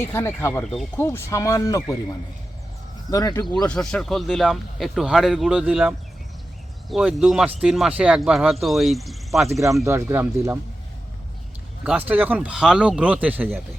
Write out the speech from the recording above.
এইখানে খাবার দেবো খুব সামান্য পরিমাণে। ধরুন একটু গুঁড়ো সর্ষের খোল দিলাম, একটু হাড়ের গুঁড়ো দিলাম, ওই 2 মাস 3 মাসে একবার হয়তো ওই 5 গ্রাম 10 গ্রাম দিলাম। গাছটা যখন ভালো গ্রোথ এসে যাবে।